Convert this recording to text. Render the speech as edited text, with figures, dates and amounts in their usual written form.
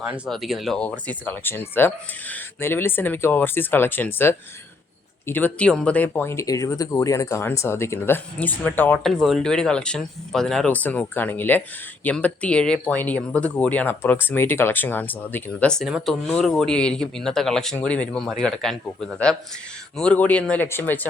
കാണാൻ സാധിക്കുന്നില്ല overseas collections. നിലവിലെ സിനിമയ്ക്ക് ഓവർസീസ് കളക്ഷൻസ് 29.70 കോടിയാണ് കാണാൻ സാധിക്കുന്നത്. ഈ cinema total world wide collection 16 ദിവസം നോക്കുകയാണെങ്കിൽ 87.80 കോടിയാണ് അപ്രോക്സിമേറ്റ് കളക്ഷൻ കാണാൻ സാധിക്കുന്നത്. സിനിമ 90 കോടിയായിരിക്കും ഇന്നത്തെ കളക്ഷൻ കൂടി വരുമ്പോൾ മറികടക്കാൻ പോകുന്നത്. 100 കോടി എന്ന ലക്ഷ്യം വെച്ചാണ്.